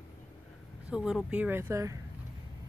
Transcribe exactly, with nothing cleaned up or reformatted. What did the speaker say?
There's a little bee right there.